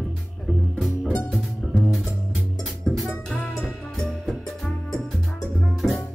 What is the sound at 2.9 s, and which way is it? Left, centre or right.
Music, centre.